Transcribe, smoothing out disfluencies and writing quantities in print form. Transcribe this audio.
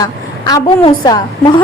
Abu Musa.